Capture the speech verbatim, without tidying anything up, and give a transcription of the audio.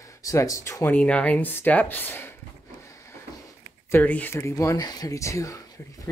So that's twenty-nine steps. thirty, thirty-one, thirty-two, thirty-three.